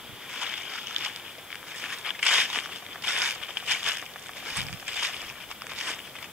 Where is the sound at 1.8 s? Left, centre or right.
Centre.